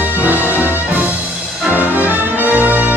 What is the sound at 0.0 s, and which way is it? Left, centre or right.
Music, right.